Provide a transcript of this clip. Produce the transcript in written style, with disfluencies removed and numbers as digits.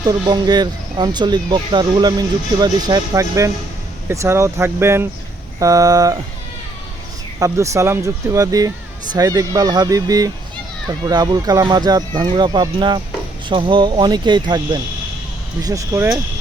উত্তরবঙ্গের আঞ্চলিক বক্তা রুহুল আমিন যুক্তিবাদী সাহেব থাকবেন। এছাড়াও থাকবেন আব্দুল সালাম যুক্তিবাদী, সাইদ ইকবাল হাবিবি, তারপরে আবুল কালাম আজাদ ভাঙ্গুড়া পাবনা সহ অনেকেই থাকবেন। বিশেষ করে।